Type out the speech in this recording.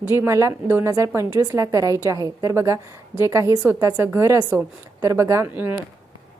जी मला 2025ला करायची आहे. तर बघा, जे काही स्वतःचं घर असो, तर बघा.